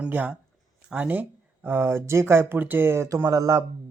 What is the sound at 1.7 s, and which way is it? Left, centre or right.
Speech, right.